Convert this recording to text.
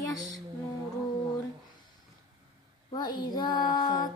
Yash'urun. Wa idza.